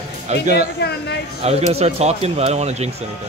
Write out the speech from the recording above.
I was gonna start talking, but I don't want to jinx anything.